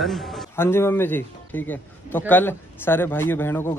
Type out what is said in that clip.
हाँ जी मम्मी जी ठीक है, तो कल सारे भाइयों बहनों को।